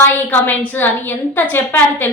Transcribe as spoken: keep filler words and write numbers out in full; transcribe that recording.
ఈ కమెంట్స్ అని ఎంత చెప్పారు.